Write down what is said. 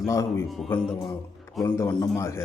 அல்லாஹுவை புகழ்ந்த வண்ணமாக.